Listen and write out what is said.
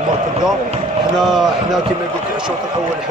مرتدة. حنا كما قلت الشوط الأول.